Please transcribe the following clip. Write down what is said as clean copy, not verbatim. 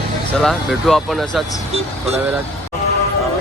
चला, भेटू आपण असाच थोड्या वेळात.